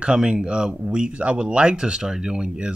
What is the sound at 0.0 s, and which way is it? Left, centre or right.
Speech, centre.